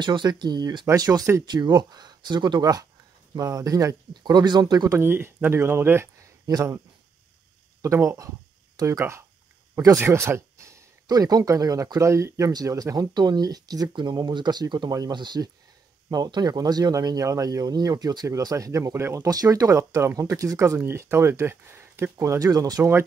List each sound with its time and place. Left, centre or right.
0.0 s speech: right
1.5 s speech: right
2.6 s speech: right
4.1 s speech: right
4.9 s speech: right
6.4 s speech: right
7.8 s speech: right
11.1 s speech: right
19.2 s speech: right
22.1 s speech: right